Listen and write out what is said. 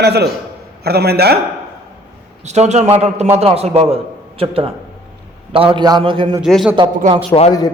అసలు అర్థమైందా? ఇష్టం వచ్చిన మాట్లాడితే మాత్రం అసలు బాగోదు చెప్తున్నా. ఆమెకి నువ్వు చేసిన తప్పుకు నాకు సారీ.